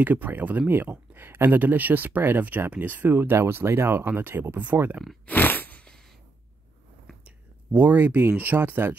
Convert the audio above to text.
He could pray over the meal, and the delicious spread of Japanese food that was laid out on the table before them. Worry being shot that